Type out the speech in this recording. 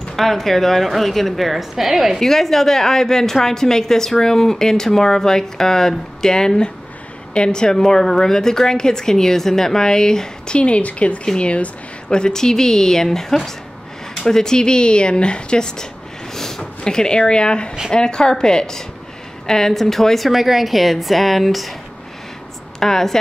I don't care though, I don't really get embarrassed. But anyway, you guys know that I've been trying to make this room into more of like a den, into more of a room that the grandkids can use and that my teenage kids can use with a TV and, oops, with a TV and just like an area and a carpet and some toys for my grandkids. And